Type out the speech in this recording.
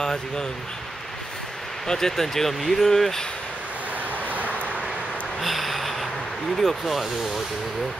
지금 어쨌든 지금 일이 없어가지고 지금.